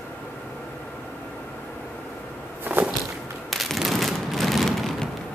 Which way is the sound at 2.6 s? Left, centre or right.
Right.